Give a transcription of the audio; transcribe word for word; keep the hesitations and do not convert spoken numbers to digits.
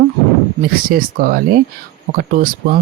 Mix చేసుకోవాలి. ఒక two spoons.